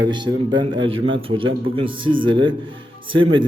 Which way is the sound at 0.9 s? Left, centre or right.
Right.